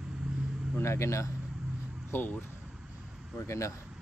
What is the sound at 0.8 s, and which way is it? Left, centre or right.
Speech, left.